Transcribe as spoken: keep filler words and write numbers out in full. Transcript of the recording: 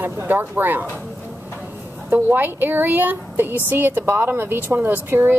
Dark brown. The white area that you see at the bottom of each one of those pure